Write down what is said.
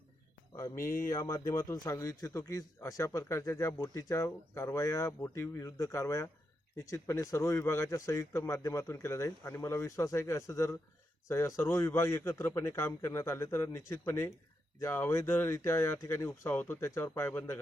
मी या माध्यमातून सांगू इच्छितो की अशा प्रकारच्या ज्या बोटीच्या कारवाया, बोटीविरुद्ध कारवाया निश्चितपणे सर्व विभागाच्या संयुक्त माध्यमातून केल्या जाईल आणि मला विश्वास आहे की असं जर सर्व विभाग एकत्रपणे काम करण्यात आले तर निश्चितपणे ज्या अवैधरित्या या ठिकाणी उपसा होतो त्याच्यावर पायबंद.